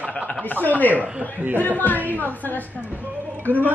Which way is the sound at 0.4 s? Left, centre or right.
Left.